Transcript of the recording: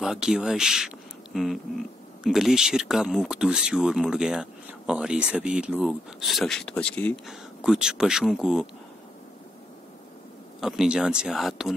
भाग्यवश glacier का मुख दूसरी ओर मुड़ गया और ये सभी लोग सुरक्षित बच गए। कुछ पशुओं को अपनी जान से हाथ धोना।